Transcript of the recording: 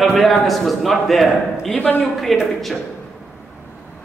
Awareness was not there, even you create a picture.